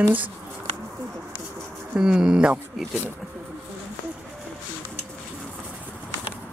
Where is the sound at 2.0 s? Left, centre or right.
Centre.